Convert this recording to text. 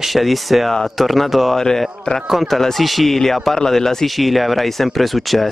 Disse a Tornatore: racconta la Sicilia, parla della Sicilia e avrai sempre successo.